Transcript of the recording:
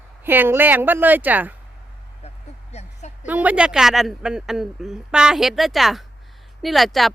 แห้งแล้งเบิดเลยจ้ะ มึงบรรยากาศอันป่าเห็ดเด้อจ้ะ นี่แหละจ้ะ